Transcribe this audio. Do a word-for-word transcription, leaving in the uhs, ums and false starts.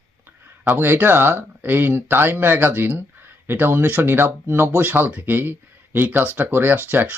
এবং এটা এই টাইম ম্যাগাজিন এটা উনিশশো নিরানব্বই সাল থেকেই এই কাজটা করে আসছে। এক।